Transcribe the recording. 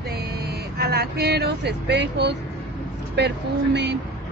De alhajeros, espejos, perfume.